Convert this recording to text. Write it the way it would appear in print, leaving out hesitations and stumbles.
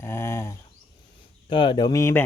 ก็เดี๋ยวมีแบ่ง